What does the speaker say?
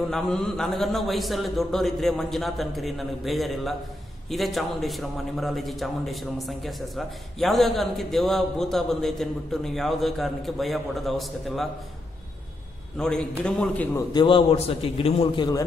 ನನಗನ್ನೋ ವಯಸ್ಸಲ್ಲಿ ದೊಡ್ಡೋರಿದ್ರೆ ಮಂಜುನಾಥ್ ಅನ್ಕರಿ, ನನಗೆ ಬೇಜಾರಿಲ್ಲ. ಇದೇ ಚಾಮುಂಡೇಶ್ವರಮ್ಮ ನ್ಯೂಮರಾಲಜಿ, ಚಾಮುಂಡೇಶ್ವರಮ್ಮ ಸಂಖ್ಯಾಶಾಸ್ತ್ರ. ಯಾವುದೇ ಕಾರಣಕ್ಕೆ ದೆವ್ವ ಭೂತ ಬಂದೈತೆ ಅಂದ್ಬಿಟ್ಟು ನೀವು ಯಾವುದೇ ಕಾರಣಕ್ಕೆ ಭಯ ಪಡೋದು ಅವಶ್ಯಕತೆ ಇಲ್ಲ. ನೋಡಿ, ಗಿಡಮೂಲಿಕೆಗಳು ದೆವ್ವ ಓಡಿಸೋಕ್ಕೆ ಗಿಡಮೂಲಿಕೆಗಳು.